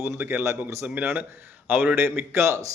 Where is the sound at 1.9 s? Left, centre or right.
Right.